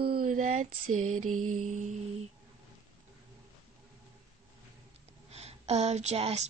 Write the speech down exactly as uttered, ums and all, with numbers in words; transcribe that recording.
That city of Jasper.